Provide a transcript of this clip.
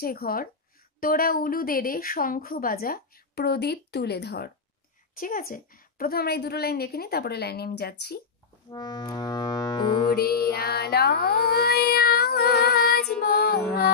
ঘর, তোরা উলু দে রে শঙ্খ বাজা, প্রদীপ তুলে ধর। ঠিক আছে, প্রথমে আমরা এই দুটো লাইন দেখে নিই, তারপরে লাইনে আমি যাচ্ছি। ওরে আলয় আজ।